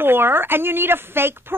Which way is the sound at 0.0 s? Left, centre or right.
Right.